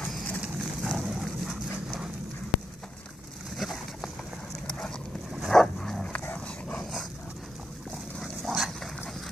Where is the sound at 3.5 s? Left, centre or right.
Centre.